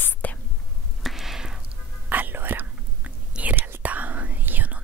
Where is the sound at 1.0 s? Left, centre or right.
Centre.